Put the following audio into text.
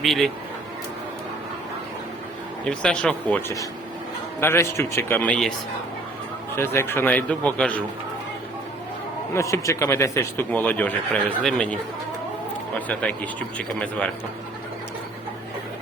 Білі. І все, що хочеш. Даже з чубчиками є. Зараз, якщо знайду, покажу. Ну, з чубчиками 10 штук молодіжі привезли мені. Ось отакі з чубчиками зверху.